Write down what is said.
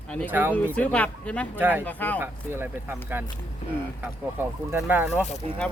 อันนี้ เช้า คือซื้อผักใช่ไหม ใช่ ไปทำกับข้าว ซื้อผักซื้ออะไรไปทำกัน อืม ครับก็ขอบคุณท่านมากเนาะ ขอบคุณครับ